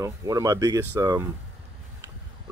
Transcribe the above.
One of my biggest